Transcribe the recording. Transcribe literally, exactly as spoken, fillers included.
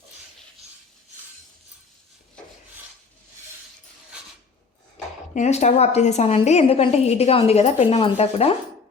నేను stove off చేసేసానండి, ఎందుకంటే హీట్గా ఉంది కదా పెన్నం అంతా కూడా.